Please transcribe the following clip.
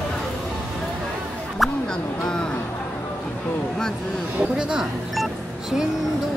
頼んだのが、まずこれがシェンド。